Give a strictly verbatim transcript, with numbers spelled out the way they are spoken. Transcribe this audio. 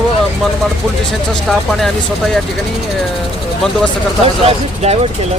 Manmad police स्टेशनचा staff आणि आम्ही स्वतः या ठिकाणी अ, बंदोबस्त करता हजर आहोत. डायव्हर्ट केलं.